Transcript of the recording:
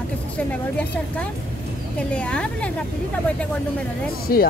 Que si se me vuelve a acercar, que le hablen rapidito porque tengo el número de él. Sí.